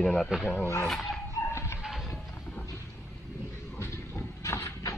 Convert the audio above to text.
Na natin siya.